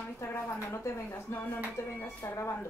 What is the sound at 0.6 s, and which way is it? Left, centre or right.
Speech, left.